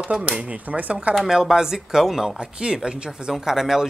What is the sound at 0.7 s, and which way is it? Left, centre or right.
Speech, right.